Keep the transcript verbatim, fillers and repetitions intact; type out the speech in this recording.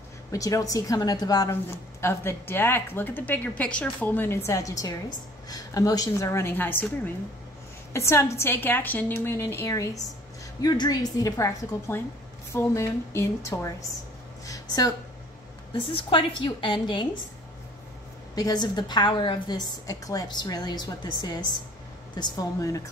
What you don't see coming at the bottom of the, of the deck. Look at the bigger picture, full moon in Sagittarius. Emotions are running high, supermoon. It's time to take action, new moon in Aries. Your dreams need a practical plan. Full moon in Taurus. So this is quite a few endings because of the power of this eclipse, really is what this is, this full moon eclipse.